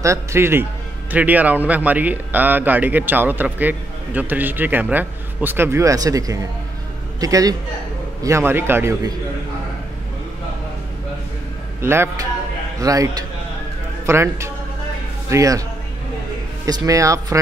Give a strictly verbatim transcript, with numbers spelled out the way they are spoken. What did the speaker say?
है three D three D around में हमारी गाड़ी के चारों तरफ के जो three sixty camera है उसका व्यू ऐसे दिखेंगे। ठीक है जी, ये हमारी गाड़ी होगी। Left, right, front, rear, इसमें आप फ्रंट।